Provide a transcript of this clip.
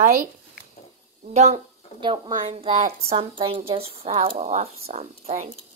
Right? Don't mind that something just fell off something.